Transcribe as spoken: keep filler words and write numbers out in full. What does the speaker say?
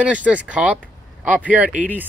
Finish this cup up here at eighty.